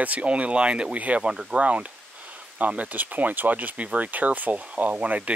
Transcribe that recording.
That's the only line that we have underground at this point, so I'll just be very careful when I dig.